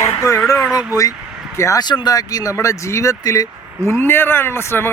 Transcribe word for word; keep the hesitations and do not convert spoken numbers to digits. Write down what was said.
പുറത്തോ എവിടെ വേണോ പോയി ക്യാഷ് ഉണ്ടാക്കി നമ്മുടെ ജീവിതത്തിൽ മുന്നേറാനുള്ള ശ്രമം.